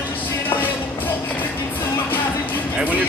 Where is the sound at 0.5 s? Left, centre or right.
Left.